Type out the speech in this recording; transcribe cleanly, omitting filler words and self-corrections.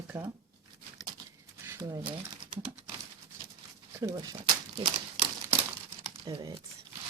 Şöyle. Kırbaşak. Geç. Evet.